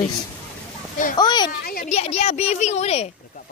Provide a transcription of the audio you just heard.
Oh, yeah, they are bathing over there.